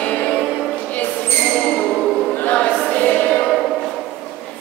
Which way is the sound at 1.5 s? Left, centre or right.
Centre.